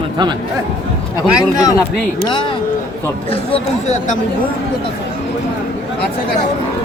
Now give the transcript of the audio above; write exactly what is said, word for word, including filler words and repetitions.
থামেন, এখন গরু দিবেন আপনি? না। চল। ইজ্জত হইছে একটা, বহুত ইজ্জত আছে। আছে।